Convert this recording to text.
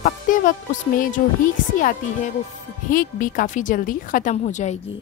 पकते वक्त उसमें जो हीक सी आती है वो हीक भी काफ़ी जल्दी ख़त्म हो जाएगी।